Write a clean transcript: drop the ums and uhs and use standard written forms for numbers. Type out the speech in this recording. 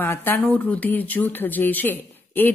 માતાનું રુધિર જૂથ જે છે એ.